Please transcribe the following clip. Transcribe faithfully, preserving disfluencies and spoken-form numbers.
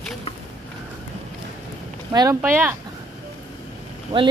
Mayroon pa ya.